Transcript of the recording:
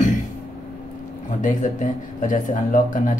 और देख सकते हैं। और जैसे अनलॉक करना।